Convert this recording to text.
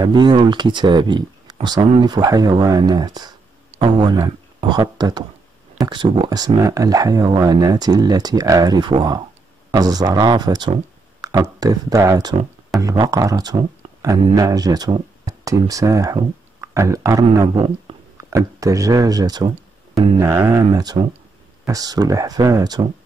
تعبير الكتابي. أصنف حيوانات. أولا أخطط، أكتب أسماء الحيوانات التي أعرفها: الزرافة، الضفدعة، البقرة، النعجة، التمساح، الأرنب، الدجاجة، النعامة، السلحفاة.